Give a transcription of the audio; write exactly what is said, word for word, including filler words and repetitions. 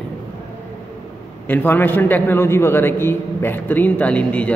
Information technology वगैरह की बेहतरीन तालीम दी जा।